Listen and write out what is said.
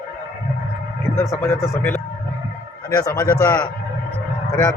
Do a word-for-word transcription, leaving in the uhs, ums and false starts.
किन्नर समाजाचं संमेलन आणि या समाजाचा खऱ्या.